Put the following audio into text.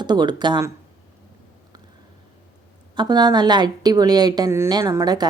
കൊടുക്കാം. അപ്പോൾ നല്ല അടിപൊളിയായിട്ട് തന്നെ നമ്മുടെ